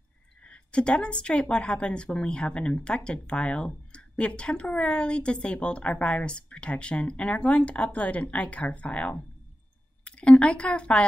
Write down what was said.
To demonstrate what happens when we have an infected file, we have temporarily disabled our virus protection and are going to upload an ICAR file. An ICAR file